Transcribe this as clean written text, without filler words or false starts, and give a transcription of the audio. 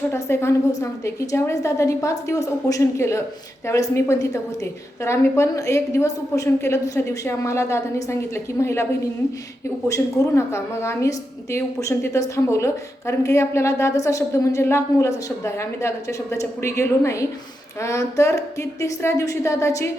छोटासा एक अनुभव सांगते की ज्यावेळेस दादांनी 5 दिवस उपोषण केलं त्यावेळेस मी पण तिथं होते. तर आम्ही पण एक दिवस उपोषण केलं, दुसऱ्या दिवशी आम्हाला दादांनी सांगितलं की महिला बहिणींनी उपोषण करू नका. मग आम्ही ते उपोषण तिथंच थांबवलं, कारण की आपल्याला दादाचा शब्द म्हणजे लाख मोलाचा शब्द आहे. आम्ही दादाच्या शब्दाच्या पुढे गेलो नाही. तर की तिसऱ्या दिवशी दादाची.